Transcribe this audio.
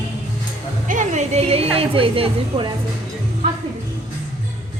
এই যে, এই যে, এই যে, এই যে, এই যে পড়ে আছে।